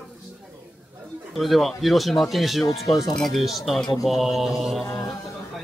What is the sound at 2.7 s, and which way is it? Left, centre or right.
Speech, left.